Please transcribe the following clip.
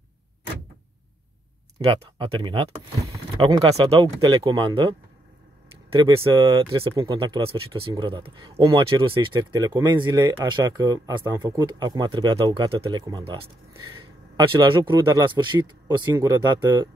Gata, a terminat. Acum, ca să adaug telecomandă, trebuie să pun contactul la sfârșit o singură dată. Omul a cerut să-i șterg telecomenzile, așa că asta am făcut. Acum trebuie adăugată telecomanda asta. Același lucru, dar la sfârșit o singură dată.